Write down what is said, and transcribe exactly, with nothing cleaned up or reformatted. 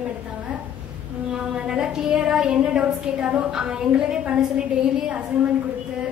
எடுத்தாங்க. அவங்க நல்லா கிளியராக என்ன டவுட்ஸ் கேட்டாலும் எங்களவே பண்ண சொல்லி டெய்லி அசைன்மெண்ட் கொடுத்து.